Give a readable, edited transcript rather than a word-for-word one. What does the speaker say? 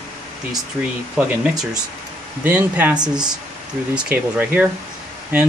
These three plug-in mixers, then passes through these cables right here and